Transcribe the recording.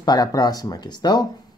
Para a próxima questão.